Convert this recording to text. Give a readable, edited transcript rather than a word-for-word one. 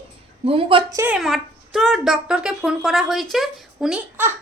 ঘুম করছে। মাত্র ডক্টরকে ফোন করা হয়েছে, উনি।